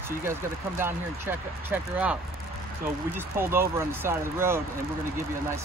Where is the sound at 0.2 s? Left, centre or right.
Centre.